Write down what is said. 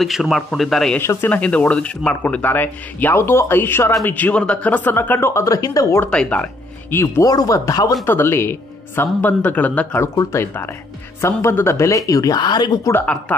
ಶುರು ಮಾಡ್ಕೊಂಡಿದ್ದಾರೆ, ಯಶಸ್ಸಿನ ಹಿಂದೆ ಓಡೋದಕ್ಕೆ ಶುರು ಮಾಡ್ಕೊಂಡಿದ್ದಾರೆ, ಯಾವುದೋ ಐಷಾರಾಮಿ ಜೀವನದ ಕನಸನ್ನ ಕಂಡು ಅದರ ಹಿಂದೆ ಓಡ್ತಾ ಇದ್ದಾರೆ. ಈ ಓಡುವ ಧಾವಂತದಲ್ಲಿ ಸಂಬಂಧಗಳನ್ನ ಕಳ್ಕೊಳ್ತಾ ಇದ್ದಾರೆ. ಸಂಬಂಧದ ಬೆಲೆ ಇವ್ರು ಯಾರಿಗೂ ಕೂಡ ಅರ್ಥ.